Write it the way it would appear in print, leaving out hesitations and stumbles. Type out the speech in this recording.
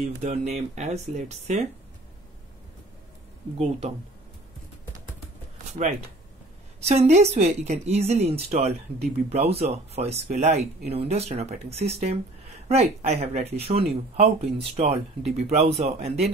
Give the name as, let's say, Gautam. Right. So in this way, you can easily install DB Browser for SQLite in Windows 10 operating system. Right, I have rightly shown you how to install DB Browser and then